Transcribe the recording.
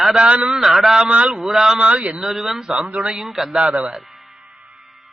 யாதானும் நாடாமால் ஊராமால் என்னொருவன் சாந்துணையும் கல்லாதவாறு.